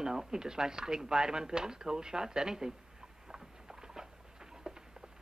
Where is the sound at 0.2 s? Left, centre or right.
Right.